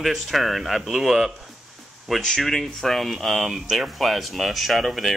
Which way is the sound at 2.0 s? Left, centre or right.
Centre.